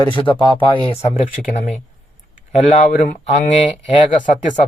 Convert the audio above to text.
പരിശുദ്ധ പാപ്പായെ സംരക്ഷിക്കണമേ. എല്ലാവരും അങ്ങേ ഏക സത്യസഭ.